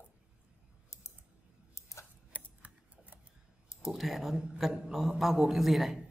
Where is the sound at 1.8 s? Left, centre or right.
Left.